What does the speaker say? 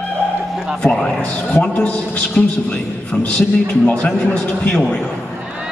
Flies Qantas exclusively from Sydney to Los Angeles to Peoria.